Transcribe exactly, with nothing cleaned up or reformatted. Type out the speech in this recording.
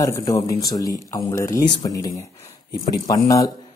இருக்கட்டும் அப்படின்னு சொல்லி அவங்கள ரிலீஸ் பண்ணிடுங்க. இப்படி பண்ணால்.